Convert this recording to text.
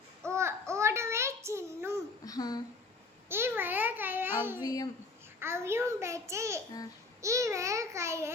ஓடவே சின்னும். ஈவர கைவை. அவ்வியம். அவ்வியம் பேச்சை. ஈவர கைவை.